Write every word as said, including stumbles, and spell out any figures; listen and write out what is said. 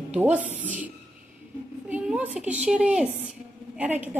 Doce. Falei, nossa, que cheiro é esse? Era aqui da